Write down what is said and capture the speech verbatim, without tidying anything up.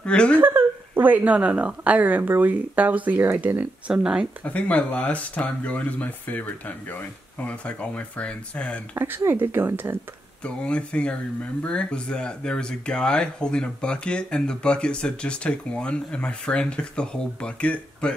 Really? Wait, no, no, no. I remember we, that was the year I didn't. So ninth. I think my last time going is my favorite time going. I went with like all my friends and... Actually, I did go in tenth. The only thing I remember was that there was a guy holding a bucket and the bucket said just take one, and my friend took the whole bucket, but